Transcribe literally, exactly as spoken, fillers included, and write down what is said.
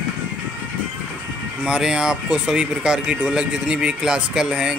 हमारे यहाँ आपको सभी प्रकार की ढोलक जितनी भी क्लासिकल हैं।